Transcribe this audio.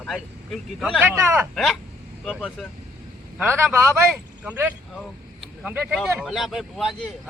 એમ કીધું ને. Complete ના આવે? હે, તો પછી. હેડો તાન ભાવાભાઈ, કમ્પ્લીટ કમ્પ્લીટ થઈ ગયું ને? ભલે ભાઈ ભુવાજી.